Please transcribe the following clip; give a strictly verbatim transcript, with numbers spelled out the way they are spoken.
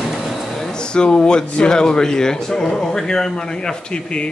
So what do you have over here? So over here I'm running F T P.